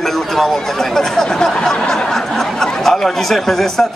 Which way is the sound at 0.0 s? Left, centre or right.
Centre.